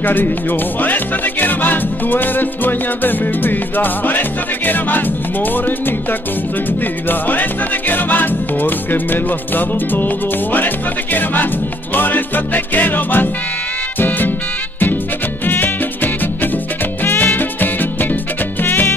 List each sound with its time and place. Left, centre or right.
0.0 s music: left
7.1 s music: left
11.9 s music: left
15.4 s music: left